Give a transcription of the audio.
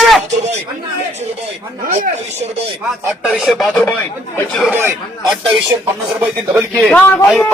5 रुपये, 25 रुपये, 2800 रुपये, 2805 रुपये, 25 रुपये, 2850 रुपये, तीन डबल के.